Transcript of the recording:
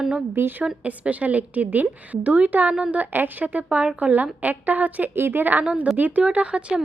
ভীষণ স্পেশাল একটি দিন। দুইটা আনন্দ একসাথে পার করলাম, একটা হচ্ছে ঈদের আনন্দ, দ্বিতীয়টা হচ্ছে।